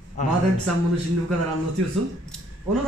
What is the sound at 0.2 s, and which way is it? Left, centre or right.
Speech, left.